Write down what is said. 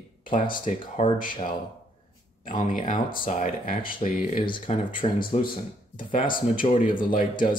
Plastic hardshell on the outside actually is kind of translucent. The vast majority of the light does